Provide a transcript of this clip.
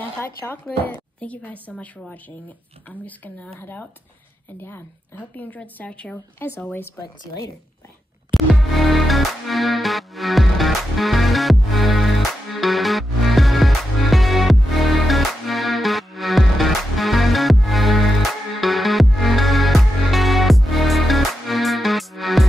Hot chocolate. Thank you guys so much for watching. I'm just gonna head out, and yeah, I hope you enjoyed this outro as always, but see you later. Bye.